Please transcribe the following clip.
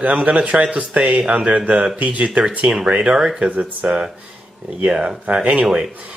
I'm gonna try to stay under the PG-13 radar because it's, yeah. Anyway.